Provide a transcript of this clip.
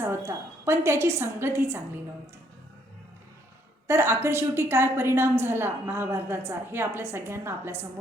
होता, पण त्याची संगती चांगली नव्हती. तर अखेर शेवटी काय परिणाम झाला महाभारताचा, हे आपल्या सगळ्यांना आपल्यासमोर.